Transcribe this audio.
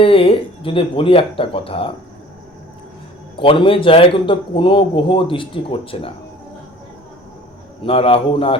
যদি বলি একটা কথা, কর্মের জায়গায় কিন্তু কোনো গ্রহ দৃষ্টি করছে না, না রাহু না।